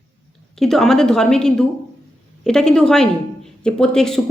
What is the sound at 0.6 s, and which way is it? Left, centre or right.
Speech, centre.